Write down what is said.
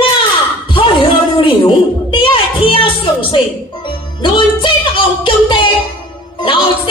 啊！太后娘娘，你爱听详细，论战王强地，老。